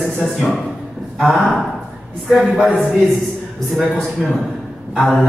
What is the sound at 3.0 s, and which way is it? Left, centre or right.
A man's voice, centre.